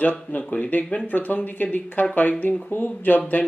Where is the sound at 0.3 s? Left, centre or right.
Left.